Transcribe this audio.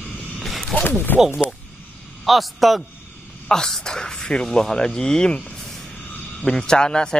Oh, Allah. Astagfirullahaladzim. Bencana saya.